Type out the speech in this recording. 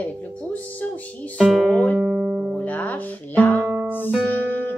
Avec le pouce aussi, sol, on relâche, la, si,